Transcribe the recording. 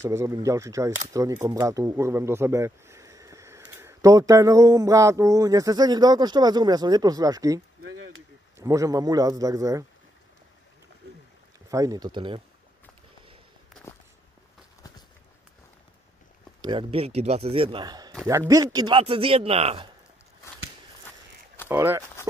Sebe zrobím ďalší čaj s citrónikom, bratu, urvem do sebe. To ten rum, bratu, nechce sa nikto okoštovať rum, ja som nepil z fľašky. Nie, díky. Môžem vám uľať, takže. Fajný to ten je. Jak Birky 21. Jak Birky 21! Ale.